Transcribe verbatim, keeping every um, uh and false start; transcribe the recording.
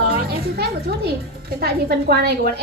Em xin phép một chút thì hiện tại thì phần quà này của bọn.